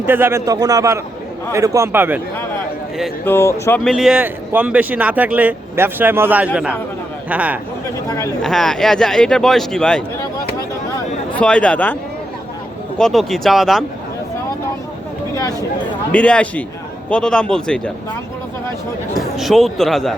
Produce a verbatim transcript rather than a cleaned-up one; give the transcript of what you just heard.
কিনতে যাবেন তখন আবার একটু কম পাবেন। এ, তো সব মিলিয়ে কম বেশি না থাকলে ব্যবসায় মজা আসবে না। হ্যাঁ হ্যাঁ, এ যা- এটার বয়স কি ভাই? ছয় দাঁত। হ্যাঁ, কত কি চাওয়া দাম? বিরাশি। কত দাম বলছে এটা? সত্তর হাজার।